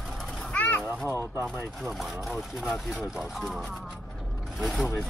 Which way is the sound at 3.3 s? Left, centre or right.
Centre.